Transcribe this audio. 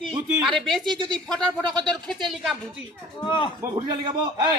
ভুতি। আরে বেশি যদি ফটার ফটার করে তোর খেতে লিখা ভুতি। মই ভুটিটা লিখাবো।